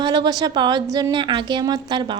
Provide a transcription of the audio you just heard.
ভালোবাসা পাওয়ার জন্যে আগে আমার তার।